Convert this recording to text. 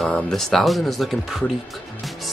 This 1,000 is looking pretty.